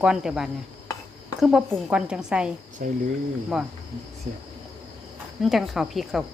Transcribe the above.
ก่อนแต่บัดเนี่ยคือบ่ปรุงก่อนจังใส่ ใส่เลย บ่ เสียบ มันจังเข้าพริกเข้า